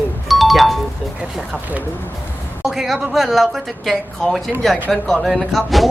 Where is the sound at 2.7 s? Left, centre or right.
Centre.